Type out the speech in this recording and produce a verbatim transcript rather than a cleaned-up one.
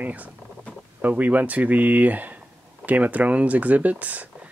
We went to the Game of Thrones exhibit.